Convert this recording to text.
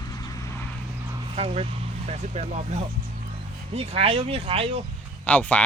ตั้งไว้88รอบแล้ว มีขายอยู่ มีขายอยู่ เอาฝา